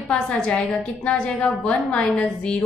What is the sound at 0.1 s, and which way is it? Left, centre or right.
A woman's voice, centre.